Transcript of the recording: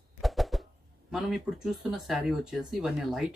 మనం ఇప్పుడు చూస్తున్న శారీ వచ్చేసి ఇవన్నీ లైట్.